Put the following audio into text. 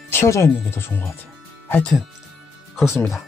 튀어져 있는 게 더 좋은 것 같아요. 하여튼 그렇습니다.